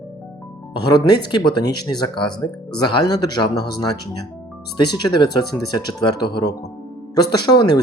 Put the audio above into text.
Городницький ботанічний заказник загальнодержавного значення з 1974 року. Розташований у